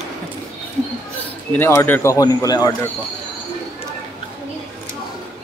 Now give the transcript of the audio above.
Yun yung order ko. Kunin ko lang yung order ko.